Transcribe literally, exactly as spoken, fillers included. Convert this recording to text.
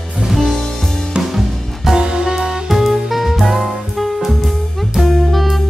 (no speech)